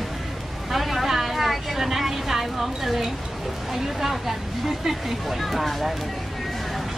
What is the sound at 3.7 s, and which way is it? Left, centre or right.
Speech, centre.